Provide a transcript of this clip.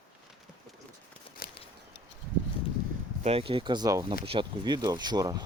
Та як я і казав на початку відео вчора.